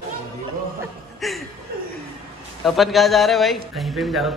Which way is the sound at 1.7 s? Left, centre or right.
Right.